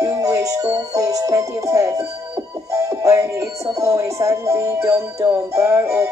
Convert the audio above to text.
You wish, go fish, plenty of theft. Irony, it's so funny, saddle dee dum dum, bar.